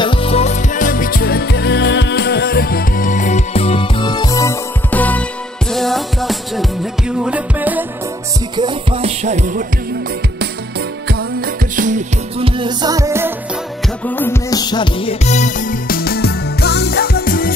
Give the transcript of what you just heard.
ጨንቆት ከሚቸገር አታስጨንቂው ልቤ ሲከፋሽ አይወድም። ካልነገርሽኝ ቁርጡን ዛሬ ከጎንሽ አልሄድም። ከአንደበትሽ።